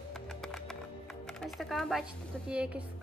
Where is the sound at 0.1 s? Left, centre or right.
Centre.